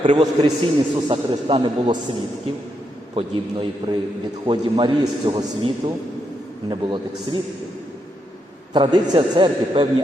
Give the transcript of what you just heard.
При Воскресінні Ісуса Христа не було свідків, подібно і при відході Марії з цього світу не було тих свідків. Традиція церкви, певні